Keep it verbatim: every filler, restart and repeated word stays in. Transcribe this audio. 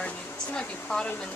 It seemed like you caught him in.